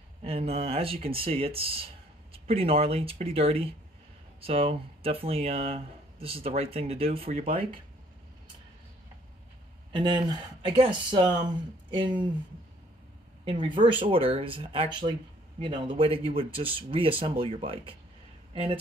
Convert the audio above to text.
And as you can see, it's pretty gnarly, it's pretty dirty. So definitely this is the right thing to do for your bike. And then I guess in reverse order is actually, you know, the way that you would just reassemble your bike. And it's